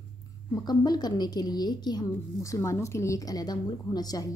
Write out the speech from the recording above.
मुकम्मल करने के लिए कि हम मुसलमानों के लिए एक अलहदा मुल्क होना चाहिए।